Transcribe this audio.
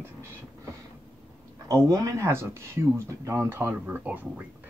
A woman has accused Don Toliver of rape.